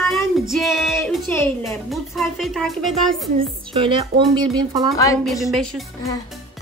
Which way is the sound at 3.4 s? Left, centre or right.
Centre.